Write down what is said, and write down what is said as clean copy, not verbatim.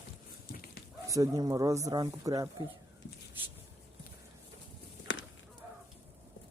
Сьогодні мороз зранку крепкий.